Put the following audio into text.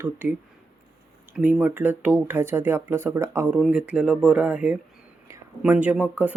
होती. मी म्हटलं तो उठायच्या आधी आपलं सगळं आवरून घेतलेलं बरं आहे, म्हणजे मग कसं.